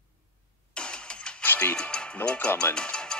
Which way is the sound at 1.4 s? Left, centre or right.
Left.